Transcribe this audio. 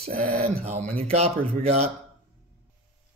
And how many coppers we got.